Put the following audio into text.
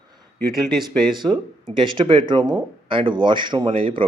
Utility space, guest bedroom and washroom అనేది.